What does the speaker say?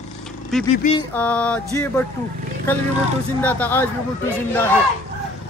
PPP जी भट्टू, कल भी भुट्टो जिंदा था, आज भी भुट्टो जिंदा है।